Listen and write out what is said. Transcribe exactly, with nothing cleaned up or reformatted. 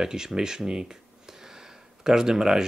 jakiś myślnik. W każdym razie.